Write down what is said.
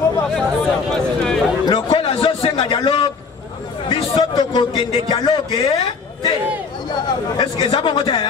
Lokola azosenga dialogue, biso tokokende dialogue te. Est-ce eza bongo te?